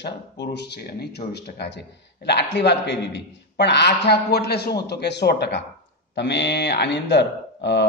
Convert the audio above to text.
પુરુષ છે અને 24% છે. એટલે આટલી વાત કહી દીધી. પણ આખે આખું એટલે શું? તો કે 100%. તમે આની અંદર.